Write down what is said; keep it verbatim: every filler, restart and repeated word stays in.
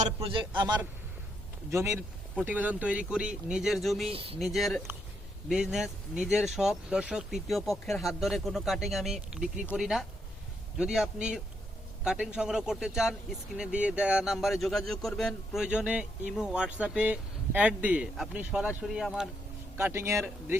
Project, আমার জমির প্রতিবেদন তৈরি করি, নিজের জমি, নিজের বিজনেস, নিজের সব। দর্শক, তৃতীয় পক্ষের হাত ধরে কোনো কাটিং আমি বিক্রি করি না। যদি আপনি কাটিং সংগ্রহ করতে চান, স্ক্রিনে দিয়ে দেওয়া নাম্বারে যোগাযোগ করবেন। প্রয়োজনে ইমো, হোয়াটসঅ্যাপে অ্যাড দিয়ে আপনি সরাসরি আমার কাটিংয়ের দৃশ্য।